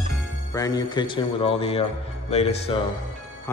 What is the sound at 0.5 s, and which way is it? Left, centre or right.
Speech, centre.